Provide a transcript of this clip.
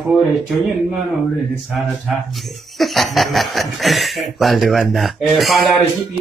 Nafoore coñen manoore sarata nde. Balde wanda. E faandaare jiɓi.